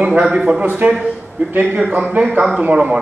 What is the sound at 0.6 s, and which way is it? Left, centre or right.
A man's voice, right.